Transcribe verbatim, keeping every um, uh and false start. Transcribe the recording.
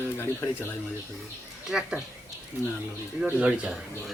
গাড়ি ফাড়ি চালাই মাঝে মাঝে। ট্রাক্টর? না, লরি। লরি চালায়।